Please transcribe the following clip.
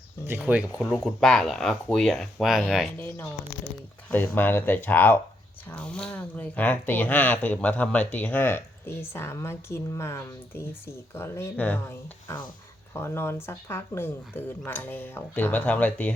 จะคุยกับคุณลุงคุณป้าเหรอเอาคุยอ่ะว่าไง ไม่ได้นอนเลยค่ะ ตื่นมาตั้งแต่เช้า เช้ามากเลยค่ะ ฮะตี 5ตื่นมาทำไมตี 5 ตี 3มากินหม่ำตี 4ก็เล่นหน่อย เอาพอนอนสักพักหนึ่งตื่นมาแล้ว ตื่นมาทำอะไรตี